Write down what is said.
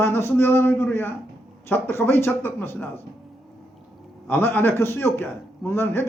Nasıl yalan uydurur ya? Kafayı çatlatması lazım. Alakası yok yani. Bunların hepsi.